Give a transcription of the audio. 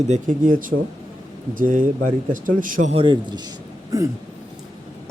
দেখে গিয়েছো যে বাড়ির কাজটা হলো শহরের দৃশ্য।